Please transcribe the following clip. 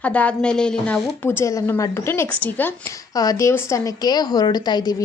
ಅದಾದಮೇಲೆ ಇಲ್ಲಿ ನಾವು ಪೂಜೆ ಎಲ್ಲನೂ ಮಾಡಿಬಿಟ್ಟು ನೆಕ್ಸ್ಟ್ ಈಗ ದೇವಸ್ಥಾನಕ್ಕೆ ಹೊರಡ್ತಾ ಇದ್ದೀವಿ.